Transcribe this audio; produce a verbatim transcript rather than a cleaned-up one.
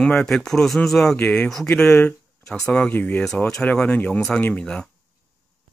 정말 백 퍼센트 순수하게 후기를 작성하기 위해서 촬영하는 영상입니다.